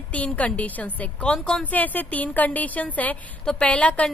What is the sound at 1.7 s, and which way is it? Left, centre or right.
Speech, left.